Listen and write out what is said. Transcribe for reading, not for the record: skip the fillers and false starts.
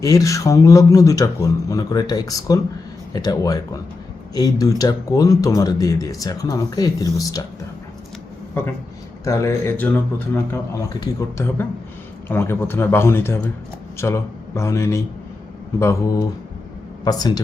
এর সংলগ্ন দুইটা কোণ, মনে করো এটা এক্স কোণ, এটা ওয়াই কোণ, এই দুইটা কোণ তোমার দিয়ে দিয়েছে। এখন আমাকে এই ত্রিভুজটা আঁকতে হবে। ওকে, তাহলে এর জন্য প্রথমে আমাকে কি করতে হবে? আমাকে প্রথমে বাহু নিতে হবে। চলো বাহু নিয়ে নিই। বাহু 5 সেন্টিমিটার।